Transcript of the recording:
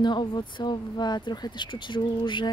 Owocowa, trochę też czuć róże.